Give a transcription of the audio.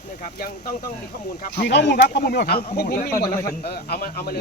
นะครับยังต้องมีข้อมูลครับ มีข้อมูลครับข้อมูลมีหมดครับ พวกผมมีหมดแล้วครับ เออเอามาเลย